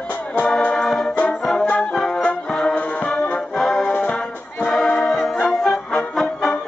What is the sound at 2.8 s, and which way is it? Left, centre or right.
Music, centre.